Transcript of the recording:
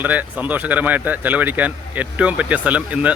വളരെ സന്തോഷകരമായിട്ട് ചെലവഴിക്കാൻ ഏറ്റവും പറ്റിയ സ്ഥലം ഇന്ന്.